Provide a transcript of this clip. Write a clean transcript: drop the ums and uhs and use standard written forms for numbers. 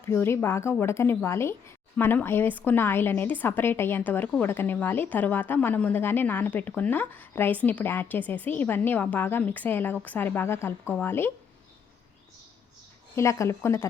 Puree బాగా ఉడకనివ్వాలి. మనం వేసుకున్న ఆయిల్ అనేది సపరేట్ అయ్యేంత వరకు ఉడకనివ్వాలి. తరువాత మనం ముందుగానే నానబెట్టుకున్న రైస్ని ఇప్పుడు యాడ్ చేసేసి ఇవన్నీ బాగా మిక్స్ అయ్యేలాగా ఒకసారి బాగా కలుపుకోవాలి. ఇలా కలుపుకున్న తర్వాత.